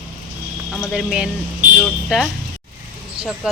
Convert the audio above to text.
আমাদের মেন রোডটা। সকাল।